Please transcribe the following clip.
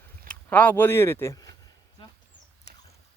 हा, बोल रे ते.